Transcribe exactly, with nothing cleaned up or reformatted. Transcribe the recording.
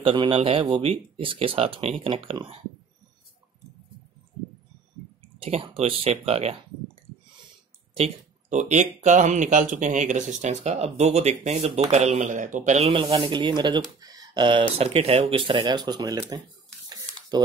Terminal है वो भी इसके साथ में ही कनेक्ट करना है, ठीक है। तो इस शेप का आ गया, ठीक। तो एक का हम निकाल चुके हैं एक रेसिस्टेंस का। अब दो को देखते हैं, जब दो पैरेलल में लगाए तो पैरेलल में लगाने के लिए मेरा जो सर्किट है वो किस तरह का है उसको समझ लेते हैं। तो।